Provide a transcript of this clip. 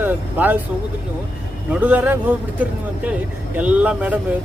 ಭಾಳ ಹೋಗುದಿಲ್ಲ, ನೀವು ನಡುದಾರ್ಯಾಗ ಹೋಗ್ಬಿಡ್ತೀರಿ ನೀವು ಅಂತೇಳಿ ಎಲ್ಲ ಮೇಡಮ್.